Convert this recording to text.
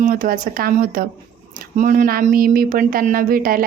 महत्त्वाचं काम होतं, म्हणून मी पण त्यांना भेटायला.